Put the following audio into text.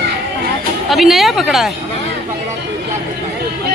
अभी नया पकड़ा है।